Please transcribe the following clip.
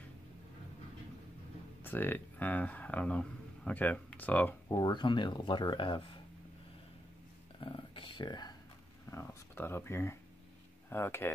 Let's see, I don't know. Okay, so we'll work on the letter F. Okay, now let's put that up here. Okay.